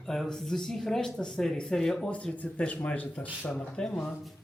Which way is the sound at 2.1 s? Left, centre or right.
Centre.